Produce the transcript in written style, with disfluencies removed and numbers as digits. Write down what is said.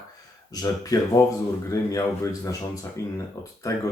Że pierwowzór gry miał być znacząco inny od tego,